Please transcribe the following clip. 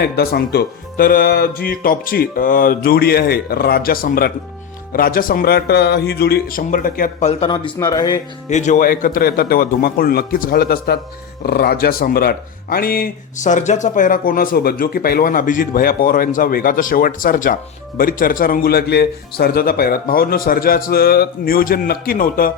एकदा सांगतो. तर जी टॉपची जोडी आहे राजा सम्राट, राजा सम्राट ही जोडी 100% पलताना दिसणार आहे. हे जेव्हा एकत्र येतात तेव्हा धुमाकूळ नक्कीच घालत असतात राजा सम्राट. आणि सर्जाचा पैरा कोणासोबत, जो की पैलवान अभिजित भैया पवार यांचा वेगाचा शेवट सर्जा. बरीच चर्चा रंगू लागली आहे सर्जाचा पैरा. भावांनो, सर्जाचं नियोजन नक्की नव्हतं.